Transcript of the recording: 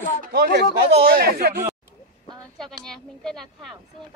Thôi thì có rồi. Chào cả nhà, mình tên là Thảo, sinh năm.